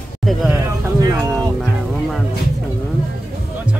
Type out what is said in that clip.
제가 3만원, 5만 5천원.